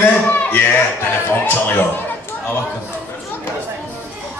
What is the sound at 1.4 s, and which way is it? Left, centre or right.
Speech, left.